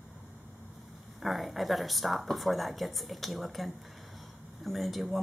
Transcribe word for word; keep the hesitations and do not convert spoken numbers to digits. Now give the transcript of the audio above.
All right, I better stop before that gets icky looking. I'm gonna do one.